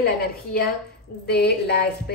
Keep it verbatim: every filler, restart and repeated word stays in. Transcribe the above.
La energía de la esperanza.